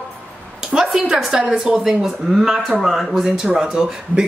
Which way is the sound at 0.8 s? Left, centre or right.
Centre.